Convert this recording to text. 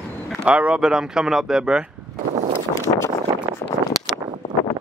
All right, Robert, I'm coming up there, bro.